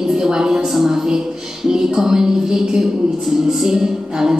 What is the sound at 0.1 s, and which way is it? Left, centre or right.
Music, centre.